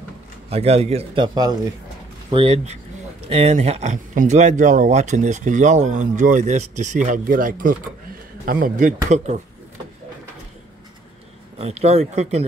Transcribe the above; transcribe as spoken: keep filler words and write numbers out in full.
I gotta get stuff out of the fridge. And I'm glad y'all are watching this because y'all will enjoy this to see how good I cook. I'm a good cooker. I started cooking.